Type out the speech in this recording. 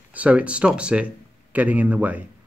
So it stops it getting in the way.